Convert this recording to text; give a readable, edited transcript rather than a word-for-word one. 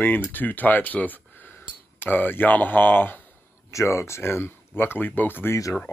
The two types of Yamaha jugs, and luckily both of these are